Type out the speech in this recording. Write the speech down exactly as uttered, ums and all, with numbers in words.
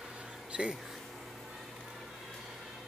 See.